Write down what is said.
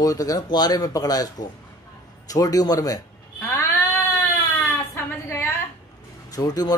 वो तो कहना कुआरे में पकड़ा है इसको, छोटी उम्र में। हाँ समझ गया, छोटी उम्र।